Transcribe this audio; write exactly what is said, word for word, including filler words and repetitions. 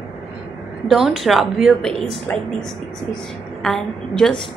Don't rub your face like this, this, this, and just.